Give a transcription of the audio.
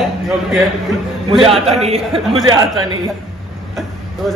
Okay, मुझे आता नहीं है, मुझे आता नहीं।